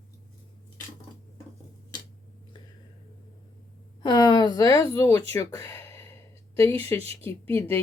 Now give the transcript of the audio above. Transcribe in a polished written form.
Зразочок трішечки піде.